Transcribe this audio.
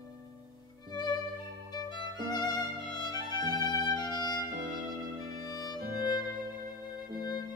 (no speech)